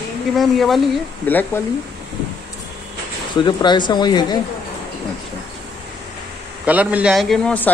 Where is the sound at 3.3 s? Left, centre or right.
Centre.